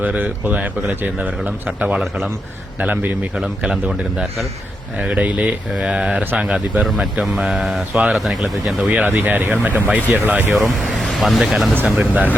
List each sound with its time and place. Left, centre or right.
0.0 s a man's voice: right
2.0 s speech: centre
2.7 s a man's voice: right
3.7 s speech: centre
6.8 s speech: centre
8.8 s a man's voice: right
10.5 s speech: centre
11.9 s a man's voice: right